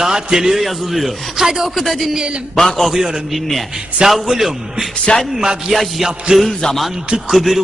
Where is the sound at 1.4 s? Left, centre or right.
Centre.